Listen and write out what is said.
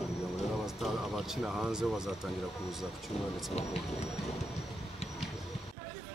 Ngira ngo rero abakina hanze bo bazatangira kuza ku cyumweru ndetse no kuwa mbere.